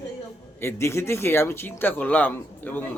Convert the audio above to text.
এই দেখে দেখে আমি চিন্তা করলাম এবং।